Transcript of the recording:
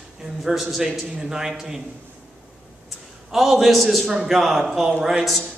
in verses 18 and 19. All this is from God, Paul writes,